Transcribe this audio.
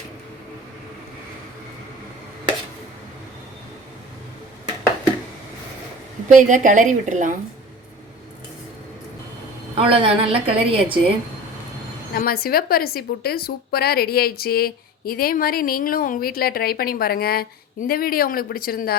இப்போ இதை கிளறி விட்டுடலாம். அவ்வளோதான், நல்லா கிளறியாச்சு. நம்ம சிவப்பரிசி புட்டு சூப்பராக ரெடி ஆயிடுச்சு. இதே மாதிரி நீங்களும் உங்கள் வீட்டில் ட்ரை பண்ணி பாருங்கள். இந்த வீடியோ உங்களுக்கு பிடிச்சிருந்தா